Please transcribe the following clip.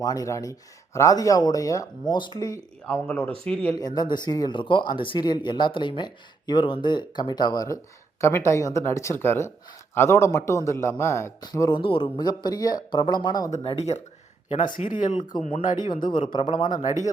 Vani Rani. ராதிகாவுடைய mostly அவங்களோட serial எந்தெந்த serial இருக்கோ அந்த சீரியல் எல்லாத்துலேயுமே இவர் வந்து கமிட் ஆவார். கமிட் ஆகி வந்து நடிச்சிருக்காரு. அதோடு மட்டும் வந்து இல்லாமல் இவர் வந்து ஒரு மிகப்பெரிய பிரபலமான வந்து நடிகர். ஏன்னா சீரியலுக்கு முன்னாடி வந்து ஒரு பிரபலமான நடிகர்.